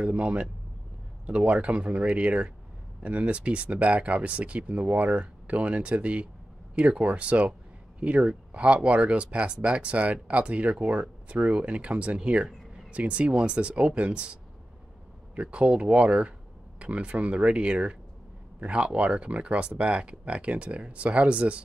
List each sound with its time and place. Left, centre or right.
0.1 s speech: right